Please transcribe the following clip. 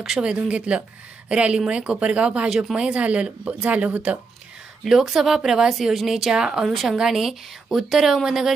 लक्ष वेधून घेतलं. रॅलीमुळे कोपरगाव भाजपमय झालं होतं. लोकसभा प्रवास योजनेच्या अनुषंगाने उत्तर अहमदनगर.